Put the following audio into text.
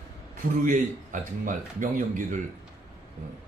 불후의 정말 명연기를.